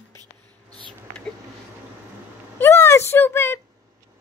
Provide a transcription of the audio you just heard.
You are stupid.